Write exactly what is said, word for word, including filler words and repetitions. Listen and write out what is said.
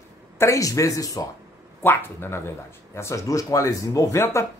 Três vezes só. Quatro, né, na verdade. Essas duas com o Alezinho noventa.